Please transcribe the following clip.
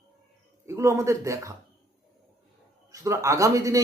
এগুলো আমাদের দেখা। সুতরাং আগামী দিনে।